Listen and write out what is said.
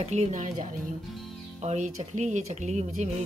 चकली बनाने जा रही हूँ। और ये चकली भी मुझे मेरी।